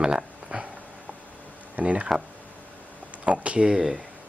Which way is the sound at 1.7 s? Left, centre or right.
Right.